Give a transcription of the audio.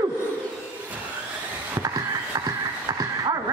All right.